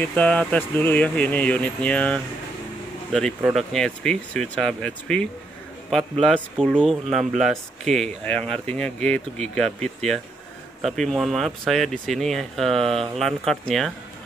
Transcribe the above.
Kita tes dulu ya, ini unitnya dari produknya HP, Switch Hub HP 14 10 16G, yang artinya G itu gigabit ya. Tapi mohon maaf, saya di sini LAN cardnya.